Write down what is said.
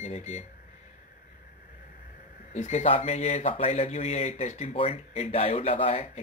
ये देखिए, इसके साथ में ये सप्लाई लगी हुई है, एक टेस्टिंग पॉइंट, एक डायोड लगा है, एक